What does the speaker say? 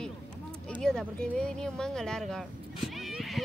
Idiota, porque he venido en manga larga.